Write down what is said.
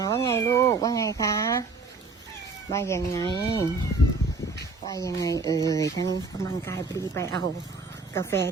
ว่าไงลูกว่าไงคะ ว่ายังไง ว่ายังไงเอ่ยทั้งกำลังกายพอดีไปเอากาแฟ